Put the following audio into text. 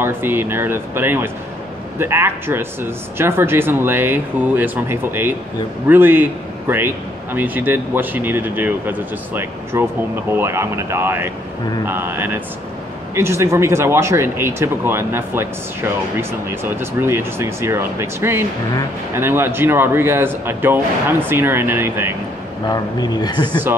Narrative. But anyways, the actress is Jennifer Jason Leigh, who is from Hateful Eight. Yep. Really great. I mean, she did what she needed to do because it just like drove home the whole like I'm gonna die. And it's interesting for me because I watched her in Atypical, a Netflix show recently, so it's just really interesting to see her on the big screen. And then we got Gina Rodriguez. I haven't seen her in anything. No, me neither. So.